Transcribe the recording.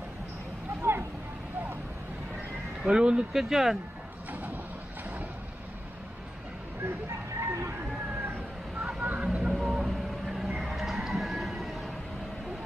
Malunod ka dyan.